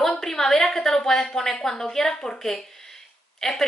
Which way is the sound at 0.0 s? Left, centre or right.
Centre.